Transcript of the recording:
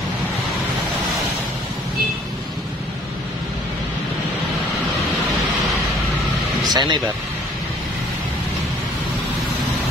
Sene, Bar.